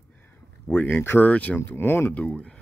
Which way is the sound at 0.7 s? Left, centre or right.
Left.